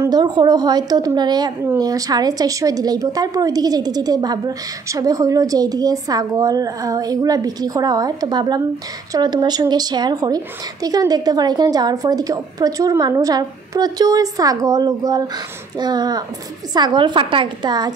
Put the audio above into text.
দর করো হয়তো তোমরা 450 দিলাইব। তারপর ওইদিকে যেতে যেতে সবে হইলো যে এইদিকে ছাগল এগুলা বিক্রি করা হয়। তো ভাবলাম চলো তোমরা সঙ্গে শেয়ার করি। তো এখানে দেখতে পারো, এখানে যাওয়ার পরে এদিকে প্রচুর মানুষ আর প্রচুর ছাগল উগল, ছাগল ফাটা কিতা।